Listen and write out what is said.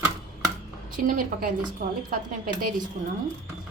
చిన్న మిరపకాయలు తీసుకోవాలి, కాకపోతే మేము పెద్దవి తీసుకున్నాము.